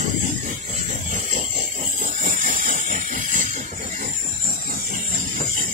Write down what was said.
(no speech)